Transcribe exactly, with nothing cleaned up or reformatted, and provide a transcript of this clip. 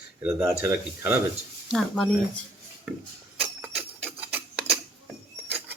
এটা দা ছাড়া কি খারাপ হচ্ছে? না, ভালোই আছে।